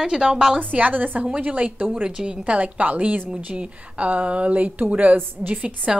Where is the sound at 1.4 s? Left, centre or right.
Right.